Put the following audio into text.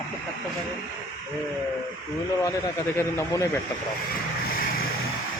Customer आहे. हे to व्हीलरवाले ना कधी कधी नमुने भेटतात राव.